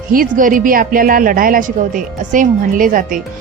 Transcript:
हीच गरिबी आपल्याला लढायला शिकवते असे म्हणले जाते.